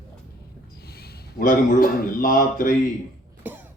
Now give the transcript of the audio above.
உலகம் முழுவதும் எல்லா திரை